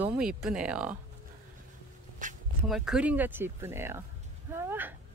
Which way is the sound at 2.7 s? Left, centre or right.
Centre.